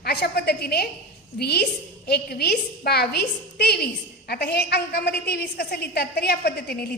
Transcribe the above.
अशा पद्धतीने 20, 21, 22, 23. आता हे अंकामध्ये 23 कसं लिहितात, तर या पद्धतीने लिहितात.